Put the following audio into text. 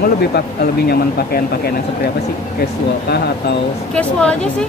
Kamu lebih nyaman pakaian-pakaian yang seperti apa sih? Casual kah atau casual aja sih.